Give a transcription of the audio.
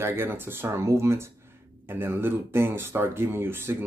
I get into certain movements, and then little things start giving you signals.